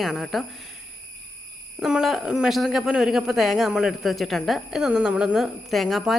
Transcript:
ആണ് കേട്ടോ. നമ്മൾ മെഷറിംഗ് കപ്പിന് 1 കപ്പ് തേങ്ങ നമ്മൾ എടുത്ത് വെച്ചിട്ടുണ്ട്. ഇതൊന്ന് നമ്മളൊന്ന് തേങ്ങാപ്പാൽ.